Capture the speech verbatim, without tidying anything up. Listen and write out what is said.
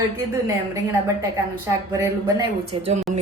કીધું ને એમ રીંગણા બટાકાનું શાક ભરેલું બનાવ્યું છે. જો મમ્મી.